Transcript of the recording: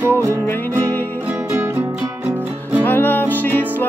Cold and rainy. My love, she's